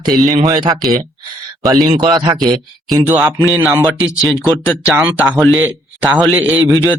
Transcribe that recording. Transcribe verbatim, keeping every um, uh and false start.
Link হয়ে থাকে বা লিঙ্ক করা থাকে, কিন্তু আপনি নাম্বারটি চেঞ্জ করতে চান, তাহলে তাহলে এই ভিডিও।